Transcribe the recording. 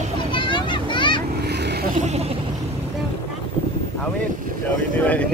Amin. Jauh ini.